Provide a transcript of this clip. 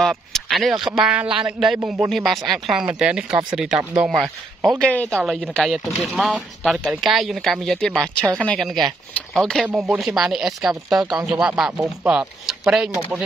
អានេះក្បាលឡាននឹងដីបងប្អូននេះបាទស្អាតខ្លាំងមែនតើនេះកប់សេរីតាមដងបាទ។ OK តោះឥឡូវយើងកាយទៅទៀតមកតោះកកាយយើងកាយមកទៀតបាទឈើខាងនេះកាន់កែ។ OK បងប្អូននេះបាទនេះ excavator កង់ចង្វាក់បាទបូមប្រេងបងប្អូន។